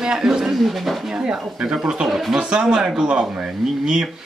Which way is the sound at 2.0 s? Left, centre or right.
Centre.